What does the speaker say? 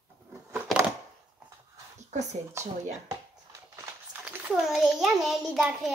Che cos'è, Gioia? Sono degli anelli da creare.